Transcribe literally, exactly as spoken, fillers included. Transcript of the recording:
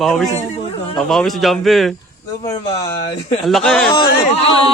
Bawi si, nakabawi si Jambi. Superman. Ang laki.